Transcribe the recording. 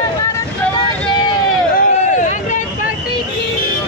Congress party.